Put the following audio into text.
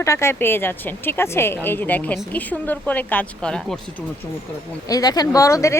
টাকায় পেয়ে যাচ্ছেন, ঠিক আছে? এই যে দেখেন কি সুন্দর করে কাজ করা। এই দেখেন বড়দের।